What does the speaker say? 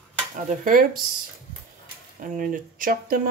Other herbs, I'm going to chop them